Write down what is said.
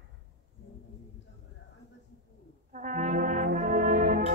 (no speech)